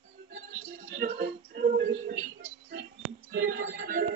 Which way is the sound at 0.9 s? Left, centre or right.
Right.